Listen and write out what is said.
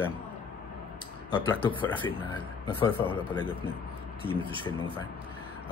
Jag har inte lagt upp förra filmen heller. Men förra håller jag på att lägga upp nu. 10 minuters film ungefär.